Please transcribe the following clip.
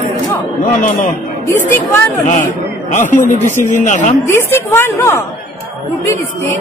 No. No, no, no. District one only. How many districts in Assam? District one, no. Dhubri district.